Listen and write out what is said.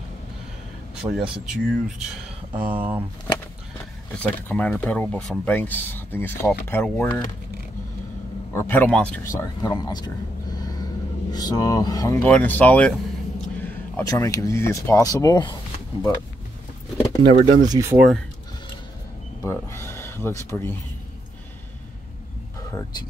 So yes, it's used. It's like a Commander pedal, but from Banks. I think it's called Pedal Warrior or Pedal Monster. Sorry, Pedal Monster. So I'm gonna go ahead and install it. I'll try to make it as easy as possible, but never done this before. But it looks pretty pretty.